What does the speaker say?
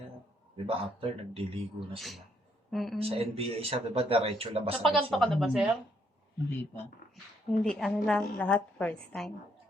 Di ba after, nagliligo na sila. Sa NBA, sir, di ba, diretso labas agad sila. Napaganto ka na ba, sir? Hindi pa. Hindi, ano lang, lahat first time.